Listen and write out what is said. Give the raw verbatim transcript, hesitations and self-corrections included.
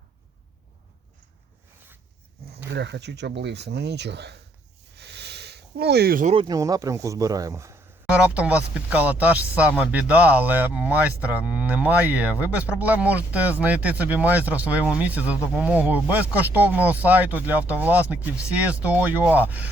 Бляха, чуть облився, ну нічого. Ну і в зворотньому напрямку збираємо. Раптом вас спіткала та ж сама біда, але майстра немає. Ви без проблем можете знайти собі майстра в своєму місті за допомогою безкоштовного сайту для автовласників C S T O крапка U A.